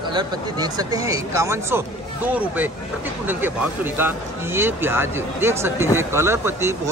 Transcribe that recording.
Colour पत्ती देख सकते हैं 5102 रुपये प्रति क्विंटल के भाव से बिका ये प्याज देख सकते हैं। कलर पत्ती।